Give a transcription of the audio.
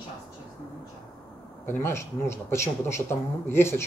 Час, чесно, ну час. Понимаешь, нужно. Почему? Потому что там есть о чем.